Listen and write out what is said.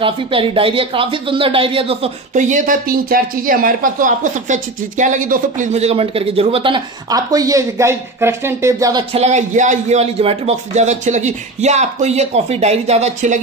काफी प्यारी डायरी है, काफी सुंदर डायरी है दोस्तों। तो ये था 3-4 चीजें हमारे पास। तो आपको सबसे अच्छी चीज क्या लगी दोस्तों, प्लीज मुझे कमेंट करके जरूर बताना। आपको ये guide correction tape ज्यादा अच्छा लगा या ये वाली ज्योमेट्री बॉक्स ज्यादा अच्छी लगी या आपको ये कॉफी डायरी ज्यादा अच्छी लगी।